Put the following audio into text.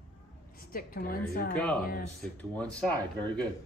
Stick to one side. There you go. I'm going to stick to one side. Very good.